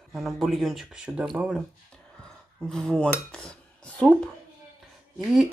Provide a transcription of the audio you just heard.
Наверное, бульончик еще добавлю. Вот. Суп. И